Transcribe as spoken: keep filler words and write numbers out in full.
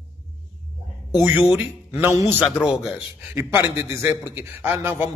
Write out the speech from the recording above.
O Yuri não usa drogas. E parem de dizer porque, ah, não, vamos.